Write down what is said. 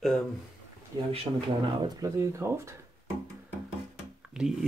Hier habe ich schon eine kleine Arbeitsplatte gekauft. Die